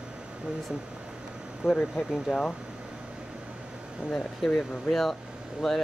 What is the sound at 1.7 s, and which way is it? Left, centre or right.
Speech, centre.